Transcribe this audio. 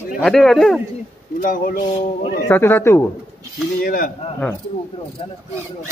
Ada. Tulang hollow. Satu-satu. Sini je lah. Ha.